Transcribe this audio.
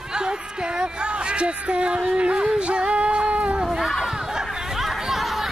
Yes, girl, it's just an illusion.